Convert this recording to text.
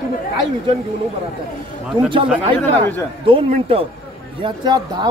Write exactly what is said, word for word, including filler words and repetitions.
तुम्ही काय विजन घेऊन उभं राहता? तुमच्या ऐका, दोन मिनिटं, ह्याच्या दहा.